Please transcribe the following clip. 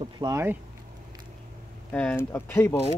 Supply and a cable.